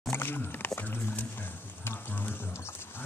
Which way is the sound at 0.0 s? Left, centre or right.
Left.